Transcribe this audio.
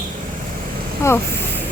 Off.